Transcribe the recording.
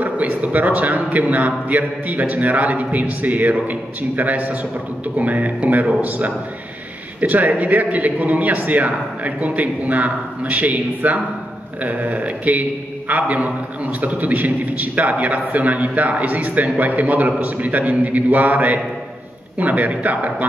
A questo però c'è anche una direttiva generale di pensiero che ci interessa soprattutto come Rossa, e cioè l'idea che l'economia sia al contempo una scienza che abbia uno statuto di scientificità, di razionalità, esiste in qualche modo la possibilità di individuare una verità, per quanto